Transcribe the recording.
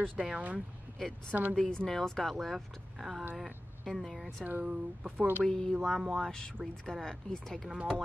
Down. Some of these nails got left in there, and so before we lime wash, Reed's he's taking them all